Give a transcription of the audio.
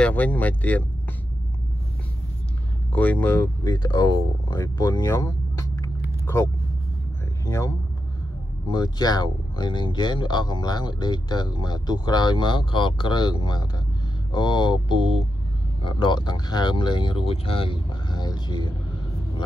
វិញមិនទៀតអង្គុយមើលវីដេអូហើយពុនខ្ញុំខុកហើយខ្ញុំមើលចៅហើយនឹងយេនវាអស់កម្លាំងវាដេកទៅមកទោះក្រោយមកខលគ្រើងមកថាអូពូដកដង្ហើមលែងរួចហើយប្រហែលជា។